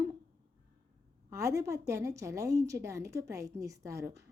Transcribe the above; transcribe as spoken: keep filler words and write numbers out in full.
ఆధిపత్యాన్ని చెలాయించడానికి ప్రయత్నిస్తారు.